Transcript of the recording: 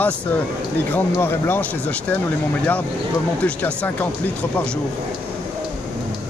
Les grandes noires et blanches, les Holstein ou les Montbéliardes, peuvent monter jusqu'à 50 litres par jour.